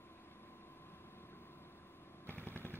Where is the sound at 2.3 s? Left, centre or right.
Left.